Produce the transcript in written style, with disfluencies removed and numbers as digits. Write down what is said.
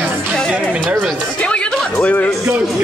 You're making me nervous. Okay, well, you're the one. Wait, wait, wait. Go.